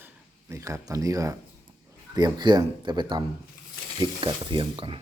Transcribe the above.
นี่ครับ ตอนนี้ก็เตรียมเครื่องจะไปตำพริกกับกระเทียมก่อน